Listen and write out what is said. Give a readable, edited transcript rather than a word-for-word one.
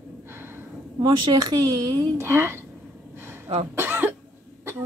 Mon chéri. Dad? Oh.